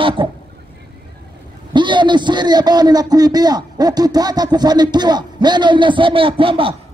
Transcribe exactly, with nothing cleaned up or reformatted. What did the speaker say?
Yako. Hiyo ni siri ambayo ninakuibia. Ukitaka kufanikiwa, neno linasema ya kwamba.